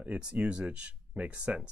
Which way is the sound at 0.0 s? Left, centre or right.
Right.